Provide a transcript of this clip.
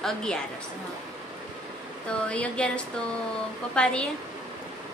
અગિયારસ. તો એ અગિયારસ તો પપ્પા રીએ.